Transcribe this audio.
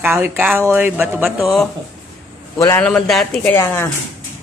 Kahoy-kahoy, bato-bato. Wala naman dati, kaya nga.